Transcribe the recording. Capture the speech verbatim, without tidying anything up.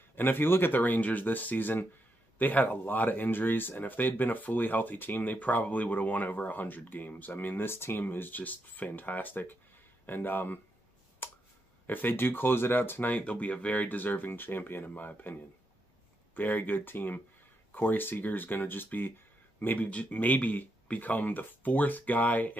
And if you look at the Rangers this season, they had a lot of injuries, and if they had been a fully healthy team, they probably would have won over a hundred games. I mean, this team is just fantastic. And um, if they do close it out tonight, they'll be a very deserving champion, in my opinion. Very good team. Corey Seager is gonna just be maybe, maybe become the fourth guy.